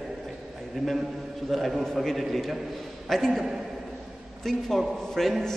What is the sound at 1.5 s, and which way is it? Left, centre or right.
A man's voice, centre.